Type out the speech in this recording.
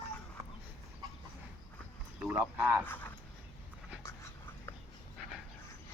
ดูรอบข้าง